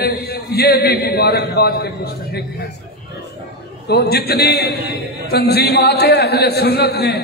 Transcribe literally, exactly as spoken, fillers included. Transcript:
ये भी मुबारकबाद के मुस्तहिक हैं। तो जितनी तंजीमात अहले सुन्नत ने।